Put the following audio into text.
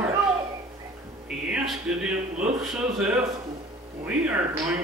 Yes, it looks as if we are going.